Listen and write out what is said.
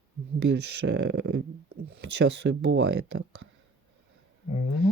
Більше часу і буває так. Ну,